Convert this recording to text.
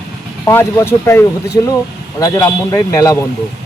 5 বছর প্রায় হতে ছিল রাজা রামমোহন রায়ের মেলা বন্ধ।